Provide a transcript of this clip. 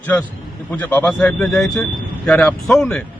જસ એ પૂજ્ય બાબા સાહેબને જાય છે. ત્યારે આપ સૌને.